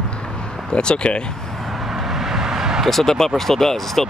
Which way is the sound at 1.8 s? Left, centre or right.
Centre.